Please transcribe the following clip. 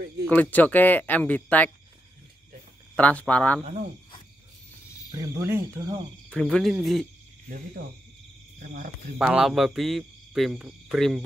Kulit joke MBTech transparan. Anu. Brembone dono. Brembo ndi? Lha iki to. Rem arep Brembo. Pala babi Brembo.